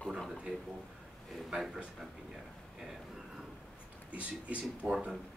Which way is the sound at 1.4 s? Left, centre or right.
Centre.